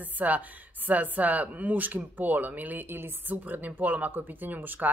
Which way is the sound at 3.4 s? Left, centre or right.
Right.